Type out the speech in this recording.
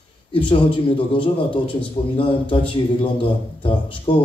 I przechodzimy do Gorzowa, to o czym wspominałem, tak dzisiaj wygląda ta szkoła.